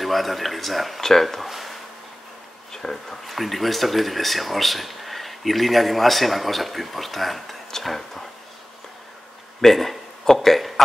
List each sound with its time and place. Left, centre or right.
0.0 s speech: centre
2.7 s speech: centre
3.1 s speech: centre
9.6 s speech: centre